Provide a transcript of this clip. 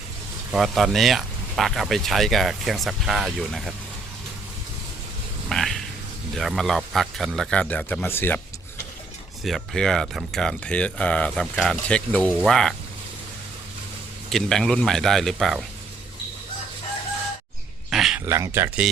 เพราะตอนนี้ปลั๊กเอาไปใช้กับเครื่องซักผ้าอยู่นะครับ มา เดี๋ยวมารอปลั๊กกันแล้วก็เดี๋ยวจะมาเสียบเพื่อทำการ test ทำการเช็คดูว่า กินแบงค์รุ่นใหม่ได้หรือเปล่า อ่ะหลังจากที่